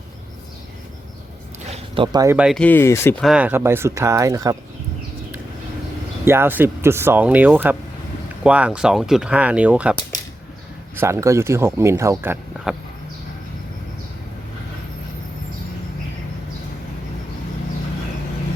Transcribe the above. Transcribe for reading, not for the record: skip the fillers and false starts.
ต่อไปใบที่ 15 ครับใบสุดท้ายนะครับ ยาว 10.2 นิ้วครับ กว้าง 2.5 นิ้วครับ สันก็อยู่ที่ 6 มิลเท่ากันนะครับ